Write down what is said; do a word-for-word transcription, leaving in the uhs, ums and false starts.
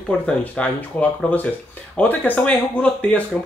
Importante, tá? A gente coloca para vocês. A outra questão é erro grotesco. É um